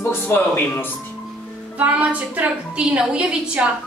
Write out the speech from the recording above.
Zbog svoje obimnosti. Vama će trg Tina Ujevića.